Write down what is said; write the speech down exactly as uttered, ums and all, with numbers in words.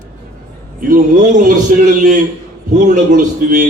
ಇದು ಮೂರು ವರ್ಷಗಳಲ್ಲಿ ಪೂರ್ಣಗೊಳಿಸ್ತೀವಿ.